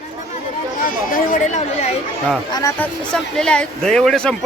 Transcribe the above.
दहीवडे लावलेले आहेत आणि आता संपलेले आहेत. दहीवडे संप.